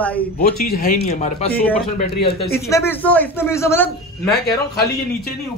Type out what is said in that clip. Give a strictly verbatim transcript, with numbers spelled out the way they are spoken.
वो चीज है ही नहीं हमारे पास। सौ percent battery health है। इसमें भी सौ, इसमें भी सौ, मतलब मैं कह रहा हूँ खाली ये नीचे नहीं।